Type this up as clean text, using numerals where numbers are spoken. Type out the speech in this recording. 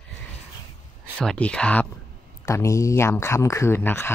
สวัสดีครับ ตอนนี้ยามค่ำคืนนะคร